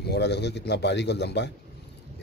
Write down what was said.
मोहरा देखो कितना बारीक और लंबा है।